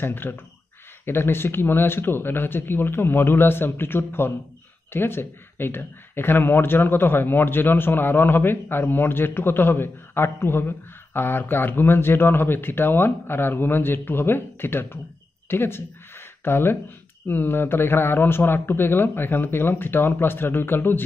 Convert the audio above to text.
Sine theta two. এটা নিশ্চয়ই কি মনে আছে তো? এটা হচ্ছে কি বলতো? Modulus amplitude form, ঠিক আছে? এইটা এখানে mod Z one কত হয়? Mod Z one সমান আর ওয়ান হবে, আর mod Z two কত হবে? আর টু হবে। আর argument Z one হবে থিটা ওয়ান, আর argument Z two হবে থিটা টু, ঠিক আছে? তাহলে এখানে আর ওয়ান সমান আর টু পেয়ে গেলাম, আর এখানে পেয়ে গেলাম theta one plus theta two equal to.